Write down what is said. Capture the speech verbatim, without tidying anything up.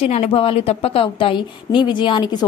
అనుభవాలు తప్పక అవుతాయి నీ విజయానికి.